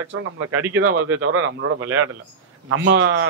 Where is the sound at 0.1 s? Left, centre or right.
Right.